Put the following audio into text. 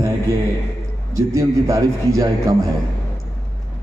है कि जितनी उनकी तारीफ की जाए कम है।